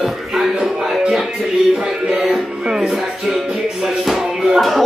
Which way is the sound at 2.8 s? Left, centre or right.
Centre.